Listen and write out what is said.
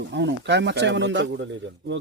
అవును, కాయ మచ్చ ఏమైనా ఉందా? కూడా లేదండి.